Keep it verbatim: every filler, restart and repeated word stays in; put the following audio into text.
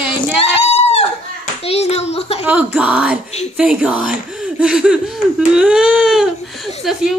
Okay, next. There's no more. Oh God! Thank God. So if you.